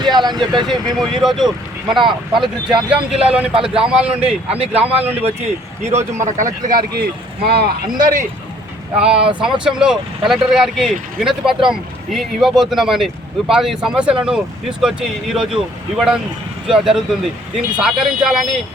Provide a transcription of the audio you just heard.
చేయాలని చెప్పేసి మేము ఈరోజు మన పలు జనగాం జిల్లాలోని పలు గ్రామాల నుండి, అన్ని గ్రామాల నుండి వచ్చి ఈరోజు మన కలెక్టర్ గారికి మా అందరి సమక్షంలో కలెక్టర్ గారికి వినతి పత్రం ఇవ్వబోతున్నామని 10 సమస్యలను తీసుకొచ్చి ఈరోజు ఇవ్వడం జరుగుతుంది. దీనికి సహకరించాలని.